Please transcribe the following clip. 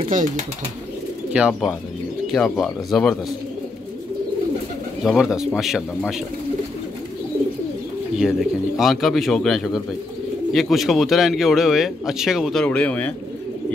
है ये पट्ठा। क्या बात है जी, क्या बात है, ज़बरदस्त ज़बरदस्त, माशाल्लाह माशाल्लाह। ये देखें जी, आँख का भी शौक है शौकत भाई। ये कुछ कबूतर हैं इनके उड़े हुए, अच्छे कबूतर उड़े हुए हैं।